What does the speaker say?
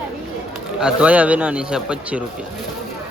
આ ધોયા વિનાની છે 25 રૂપિયા.